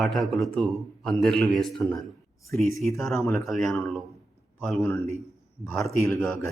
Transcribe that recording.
తాటాకులతో పందిర్లు వేస్తున్నారు. శ్రీ సీతారాముల కళ్యాణంలో పాల్గొనండి, భారతీయులుగా.